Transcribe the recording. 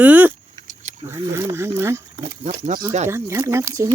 หมาน หมาน หมาน หมาน ยับ ยับ ยับ ยับ ยับ ยับ สิ